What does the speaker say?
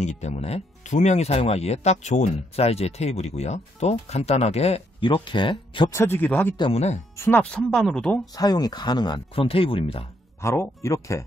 이기 때문에 두 명이 사용하기에 딱 좋은 사이즈의 테이블이고요. 또 간단하게 이렇게 겹쳐지기도 하기 때문에 수납 선반으로도 사용이 가능한 그런 테이블입니다. 바로 이렇게.